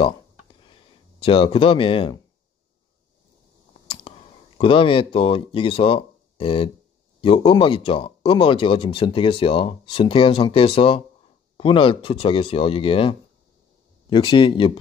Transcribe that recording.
자, 그 다음에 또 여기서 요 음악 있죠. 음악을 제가 지금 선택했어요. 선택한 상태에서 분할 터치하겠어요. 이게 역시 이.